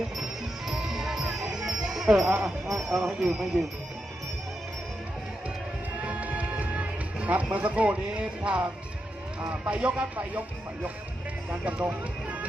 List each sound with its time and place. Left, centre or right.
0.7 s music: centre
2.4 s speech: centre
6.0 s music: right
7.5 s speech: right
11.6 s speech: right